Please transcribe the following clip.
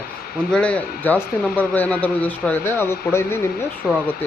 ಒಂದು ವೇಳೆ ಜಾಸ್ತಿ ನಂಬರ್ ಏನಾದರೂ ರಿಜಿಸ್ಟರ್ ಆಗಿದೆ, ಅದು ಕೂಡ ಇಲ್ಲಿ ನಿಮಗೆ ಶೋ ಆಗುತ್ತೆ.